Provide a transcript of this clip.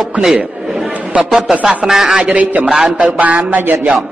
គ្នា ពុទ្ធសាសនាអាចរីកចម្រើនទៅបានណាញាតិញោម។